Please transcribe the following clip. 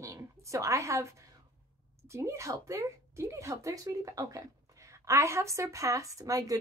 So I have, do you need help there? Do you need help there, sweetie? Okay. I have surpassed my